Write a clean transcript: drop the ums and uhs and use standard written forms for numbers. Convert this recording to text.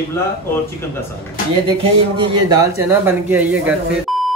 और चिकन का सालन। ये देखें इनकी ये दाल चना बन के आई है घर से।